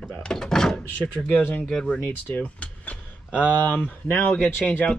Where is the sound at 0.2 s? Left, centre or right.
Centre.